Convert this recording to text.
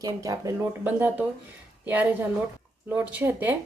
કેમ કે આપણે લોટ બંધાતો ત્યારે જ આ લોટ છે તે.